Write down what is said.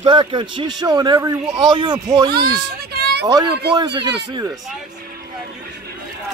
Becca, and she's showing all your employees. All your employees are going to see this.